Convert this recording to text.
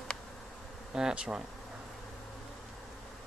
That's right.